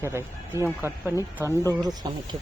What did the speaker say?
இதையும் கட் பண்ணி தண்டோடு சமைக்க.